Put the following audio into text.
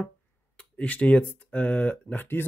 Ich stehe jetzt nach diesem